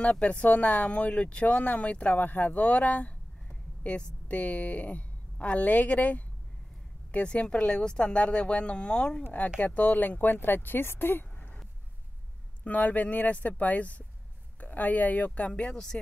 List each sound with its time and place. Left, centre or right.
0.0 s a woman's voice: left
9.2 s speech: left
12.6 s speech: left
15.7 s speech: centre